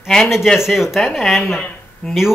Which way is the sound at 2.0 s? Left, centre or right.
Left.